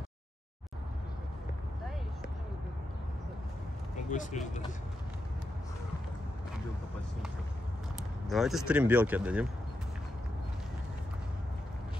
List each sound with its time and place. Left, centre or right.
4.1 s speech: left
8.3 s speech: centre